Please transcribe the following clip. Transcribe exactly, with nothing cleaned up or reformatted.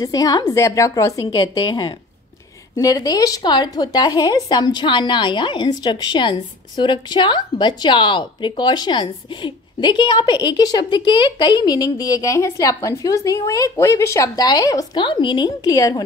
जिसे हम zebra crossing कहते हैं। निर्देश का अर्थ होता है समझाना या इंस्ट्रक्शंस, सुरक्षा, बचाव, प्रिकॉशंस। देखिए यहाँ पे एक ही शब्द के कई मीनिंग दिए गए हैं, इसलिए आप कंफ्यूज नहीं हुए। कोई भी शब्द आए उसका मीनिंग क्लियर होना।